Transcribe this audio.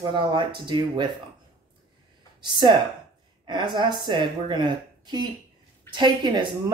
What I like to do with them. So, as I said, we're going to keep taking as much.